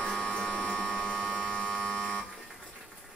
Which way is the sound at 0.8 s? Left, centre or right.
Left.